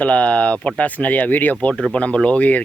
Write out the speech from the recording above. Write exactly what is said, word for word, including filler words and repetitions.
Potash நிறையா video போட்டிருப்போம் நம்ம லோகி.